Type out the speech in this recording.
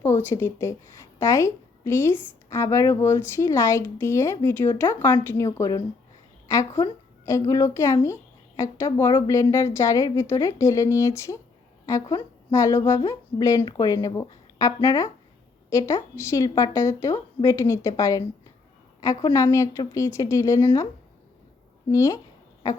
পৌঁছে দিতে। তাই প্লিজ আবারও বলছি, লাইক দিয়ে ভিডিওটা কন্টিনিউ করুন। এখন এগুলোকে আমি একটা বড় ব্লেন্ডার জারের ভিতরে ঢেলে নিয়েছি। এখন ভালোভাবে ব্লেন্ড করে নেব। আপনারা এটা শিলপাটাতেও বেটে নিতে পারেন। এখন আমি একটা ফ্রিজে ঢেলে নিলাম, নিয়ে।